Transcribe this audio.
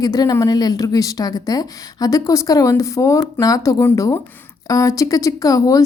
ಇದ್ದರೆ ನಮ್ಮ ಮನೇಲಿ ಎಲ್ರಿಗೂ ಇಷ್ಟ ಆಗುತ್ತೆ. ಅದಕ್ಕೋಸ್ಕರ ಒಂದು ಫೋರ್ಕ್ನ ತೊಗೊಂಡು ಚಿಕ್ಕ ಚಿಕ್ಕ ಹೋಲ್ಸ್.